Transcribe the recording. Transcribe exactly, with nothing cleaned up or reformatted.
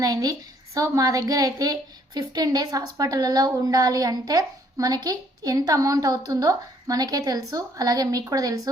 అయింది. సో మా దగ్గర అయితే ఫిఫ్టీన్ డేస్ హాస్పిటల్లో ఉండాలి అంటే మనకి ఎంత అమౌంట్ అవుతుందో మనకే తెలుసు, అలాగే మీకు కూడా తెలుసు.